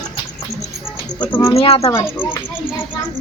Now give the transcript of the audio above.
প্রথমে আমি আদা বাটবো।